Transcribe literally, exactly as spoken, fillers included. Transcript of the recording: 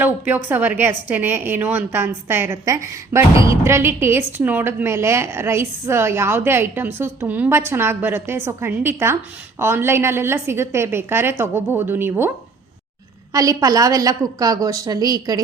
ಉಪಯೋಗಿಸೋವರೆಗೆ ಅಷ್ಟೇ ಏನೋ ಅಂತ ಅನಿಸ್ತಾ ಇರುತ್ತೆ. ಬಟ್ ಇದರಲ್ಲಿ ಟೇಸ್ಟ್ ನೋಡಿದ್ಮೇಲೆ ರೈಸ್ ಯಾವುದೇ ಐಟಮ್ಸು ತುಂಬ ಚೆನ್ನಾಗಿ ಬರುತ್ತೆ. ಸೊ ಖಂಡಿತ ಆನ್ಲೈನಲ್ಲೆಲ್ಲ ಸಿಗುತ್ತೆ, ಬೇಕಾದ್ರೆ ತೊಗೋಬಹುದು ನೀವು. ಅಲ್ಲಿ ಪಲಾವೆಲ್ಲ ಕುಕ್ ಆಗೋ ಅಷ್ಟರಲ್ಲಿ ಈ ಕಡೆ.